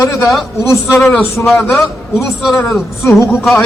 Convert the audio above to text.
Da uluslararası sularda uluslararası hukuka.